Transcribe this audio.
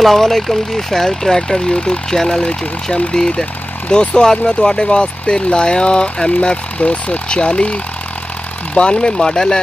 अस्सलाम जी, फैज़ tractor YouTube channel विच खुश आमदीद। दोस्तों, आज मैं तुहाडे वास्ते लाया MF 240 92 model है।